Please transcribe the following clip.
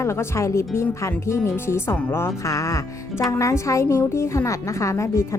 เราก็ใช้ริบบิ้นพันที่นิ้วชี้2รอบค่ะ จากนั้นใช้นิ้วที่ถนัดนะคะ แม่บีถ